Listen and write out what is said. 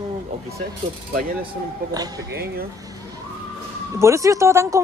O quizás estos pañales son un poco más pequeños. Por eso yo estaba tan